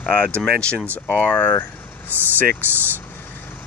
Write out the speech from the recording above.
Dimensions are 6.